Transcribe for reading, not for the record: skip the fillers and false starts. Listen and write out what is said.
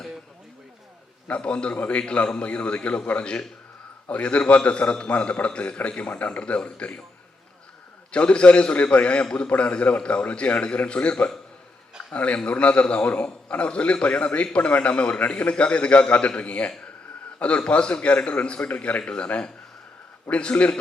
நான் இப்போ வந்து ரொம்ப வெயிட்லாம் ரொம்ப 20 கிலோ குறைஞ்சி அவர் எதிர்பார்த்த சரத்குமார் அந்த படத்துக்கு கிடைக்க மாட்டான்றது அவருக்கு தெரியும். சௌத்ரி சாரே சொல்லியிருப்பார், ஏன் புது படம் எடுக்கிற அவர் வச்சு ஏன் எடுக்கிறேன்னு சொல்லியிருப்பார். அதனால் என் குருநாதர் தான் வரும். ஆனால் அவர் சொல்லியிருப்பார், ஏன்னா வெயிட் பண்ண வேண்டாமே, ஒரு நடிகனுக்காக எதுக்காக காத்துட்ருக்கீங்க, அது ஒரு பாசிட்டிவ் கேரக்டர், ஒரு இன்ஸ்பெக்டர் கேரக்டர் தானே அப்படின்னு சொல்லியிருக்கலாம்.